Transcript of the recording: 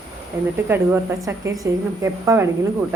എന്നിട്ട് കടുക് വറുത്ത ചക്കയും നമുക്ക് എപ്പോൾ വേണമെങ്കിലും കൂട്ടാം.